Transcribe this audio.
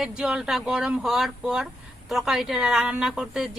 জলটা গরম হওয়ার পর তরকারিটা রান্না করতে।